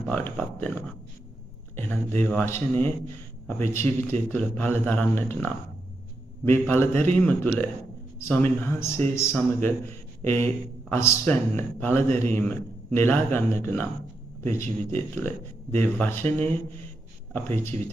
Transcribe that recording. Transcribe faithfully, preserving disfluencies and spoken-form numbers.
බවට පත් වෙනවා. එහෙනම් දේව වචනේ අපේ ජීවිතය තුළ ඵල දරන්නට නම් මේ ඵල දැරීම තුළ ස්වාමින් වහන්සේ සමග ඒ අස්වැන්න ඵල දැරීම නෙලා ගන්නට නම් අපේ ජීවිතය තුළ දේව වචනේ අපේ ජීවිතය.